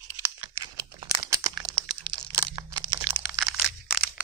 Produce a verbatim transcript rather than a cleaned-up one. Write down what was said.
(no speech)